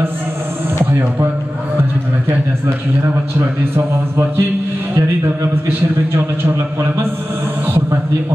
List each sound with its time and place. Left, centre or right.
3.3 s a man's voice: right